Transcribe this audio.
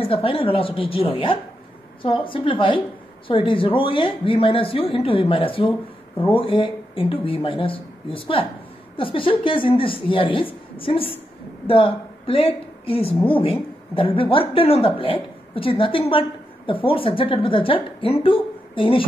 The final velocity 0 here. So simplify. So it is rho A V minus U into V minus U, rho A into V minus U square. The special case in this here is, since the plate is moving, there will be work done on the plate, which is nothing but the force exerted by the jet into the initial.